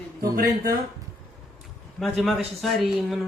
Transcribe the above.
तोपर्यंत माझे मागाशी सॉरी म्हणून.